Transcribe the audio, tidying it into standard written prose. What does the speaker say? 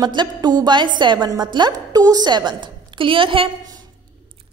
मतलब 2/7 मतलब 2/7। क्लियर है?